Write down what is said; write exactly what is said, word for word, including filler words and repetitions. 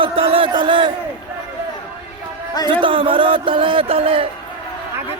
তালে তালে, জুতা মারো তালে তালে।